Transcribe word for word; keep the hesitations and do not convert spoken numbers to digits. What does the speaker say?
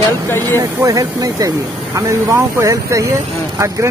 Help चाहिए? नहीं, कोई हेल्प नहीं चाहिए, हमें युवाओं को हेल्प चाहिए। अग्रणी।